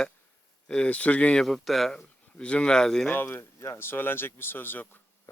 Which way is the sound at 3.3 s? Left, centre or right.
Left.